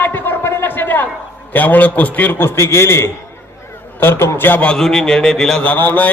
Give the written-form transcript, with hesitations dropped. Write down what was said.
काटेकोरपणे लक्ष द्या. त्यामुळे कुस्तीवर कुस्ती गेली तर तुमच्या बाजूनी निर्णय दिला जाणार नाही.